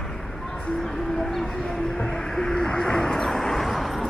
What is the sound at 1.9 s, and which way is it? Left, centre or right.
Vehicle, centre.